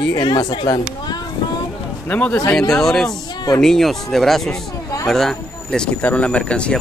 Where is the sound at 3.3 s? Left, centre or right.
Left.